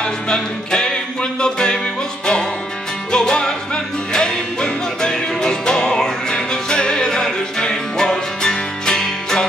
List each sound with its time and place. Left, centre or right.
0.0 s music: centre
3.1 s music: centre